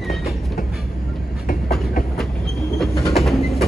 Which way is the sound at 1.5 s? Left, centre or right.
Left.